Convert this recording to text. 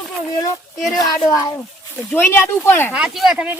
વેલો તેરે આડો આવ્યો. તો જોઈને આડું પડે. સાચી વાત, તમે.